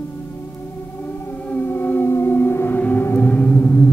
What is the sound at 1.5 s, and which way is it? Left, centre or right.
Music, left.